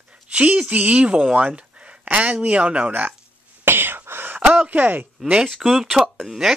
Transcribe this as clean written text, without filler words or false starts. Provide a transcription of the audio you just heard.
She's the evil one, and we all know that. Okay, next group.